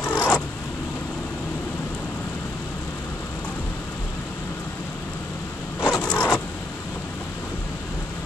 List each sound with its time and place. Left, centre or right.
0.1 s zipper: left
5.8 s vehicle: left